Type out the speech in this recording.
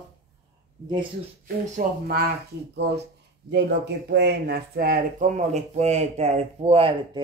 De sus usos mágicos, de lo que pueden hacer, cómo les puede traer fuerte.